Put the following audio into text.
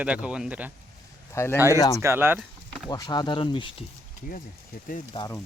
দেখো বন্ধুরা, থাইল্যান্ডের আম, কালার অসাধারণ মিষ্টি, ঠিক আছে, খেতে দারুণ।